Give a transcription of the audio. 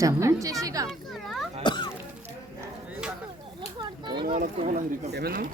చేసిగా.